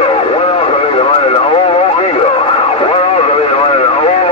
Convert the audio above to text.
One oscillator running the whole mobile. One oscillator running the whole.